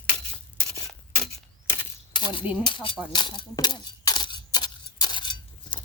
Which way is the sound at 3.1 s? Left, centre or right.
Centre.